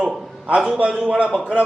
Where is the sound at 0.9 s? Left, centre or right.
Right.